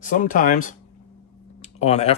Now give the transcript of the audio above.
Sometimes on